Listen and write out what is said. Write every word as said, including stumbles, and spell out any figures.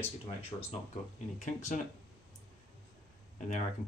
Gasket to make sure it's not got any kinks in it. And now I can